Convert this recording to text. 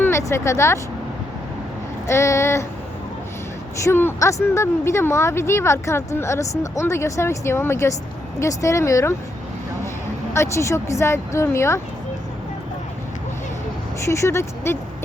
Metre kadar. Şu aslında bir de maviliği var kanatlarının arasında. Onu da göstermek istiyorum ama gösteremiyorum. Açı çok güzel durmuyor. Şuradaki.